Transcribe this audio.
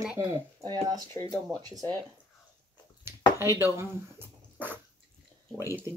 Oh yeah, that's true. Dom watches it. Hi, Dom. What are you thinking?